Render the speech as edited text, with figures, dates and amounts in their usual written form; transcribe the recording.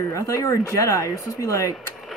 I thought you were a Jedi. You're supposed to be like,